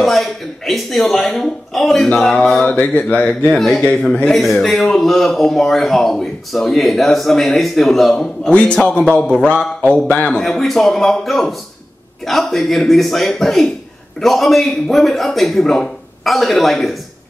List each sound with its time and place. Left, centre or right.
0.0 s speech: centre
2.6 s speech: centre
3.5 s speech: centre
10.2 s speech: centre